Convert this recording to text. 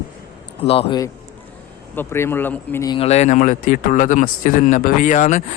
അല്ലാഹുവേ. അപ്പോൾ പ്രിയമുള്ള മുഅ്മിനീങ്ങളെ, നമ്മൾ എത്തിയിട്ടുള്ളത് മസ്ജിദുൻ നബവിയാണ്.